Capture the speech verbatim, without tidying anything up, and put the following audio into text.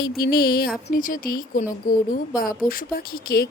এই দিনে আপনি যদি কোনো গরু বা পশু পাখিকে।